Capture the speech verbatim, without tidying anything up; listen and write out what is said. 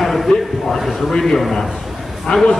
Had a big part as a radio announcer. I wasn't.